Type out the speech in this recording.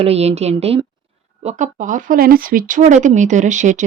ఏంటి అంటే ఒక పవర్ఫుల్ అయిన స్విచ్ బోర్డ్ అయితే మీతో షేర్.